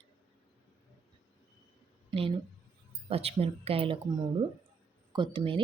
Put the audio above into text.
నేను పచ్చిమిరపకాయలు ఒక 3, కొత్తిమీర.